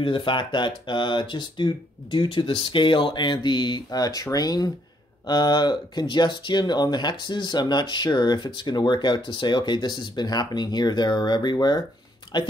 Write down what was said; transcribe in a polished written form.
To the fact that just due to the scale and the terrain congestion on the hexes, I'm not sure if it's going to work out to say, okay, this has been happening here, there, or everywhere. I